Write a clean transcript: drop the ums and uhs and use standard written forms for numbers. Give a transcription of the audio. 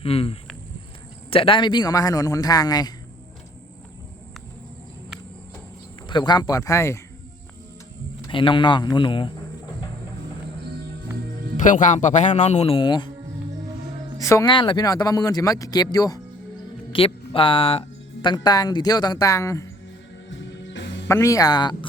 จะได้ไม่วิ่งออกมาถนนหนทางไง เพิ่มความปลอดภัย ให้น้องๆหนูๆ เพิ่มความปลอดภัยให้น้องๆหนูๆ ส่งงานเหรอพี่น้องแต่ว่ามือสิมาเก็บอยู่ เก็บต่างๆ detail ต่างๆ มันมี